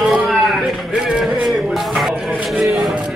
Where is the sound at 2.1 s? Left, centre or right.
Centre.